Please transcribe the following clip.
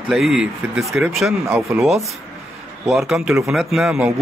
هتلاقيه في ال description أو في الوصف، وأرقام تليفوناتنا موجودة.